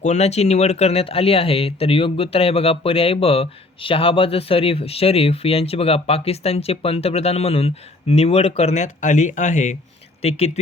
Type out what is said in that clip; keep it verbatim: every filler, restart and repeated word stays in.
कोणाची निवड करण्यात आली आहे? तर योग्य उत्तर आहे बघा पर्याय ब, शाहबाज शरीफ शरीफ यांची बघा पाकिस्तानचे पंतप्रधान म्हणून निवड करण्यात आली आहे. ते कितवी?